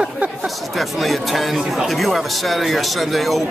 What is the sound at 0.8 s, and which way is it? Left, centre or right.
Speech, centre.